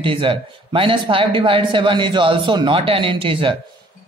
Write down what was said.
Integer. Minus 5 divided 7 is also not an integer.